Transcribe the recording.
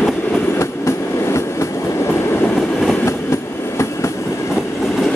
(no speech)